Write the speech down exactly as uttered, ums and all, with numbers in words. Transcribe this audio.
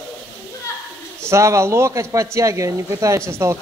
Сава, локоть подтягиваем, не пытаемся столкнуть.